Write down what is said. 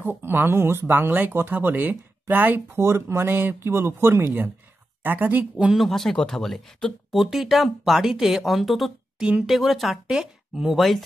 মানুষ বাংলায় কথা বলে প্রায় 4, মানে কি বলবো, 4 মিলিয়ন, একাধিক অন্য ভাষায় কথা বলে। তো প্রতিটা বাড়িতে অন্তত তিনটে করে চারটে মোবাইল।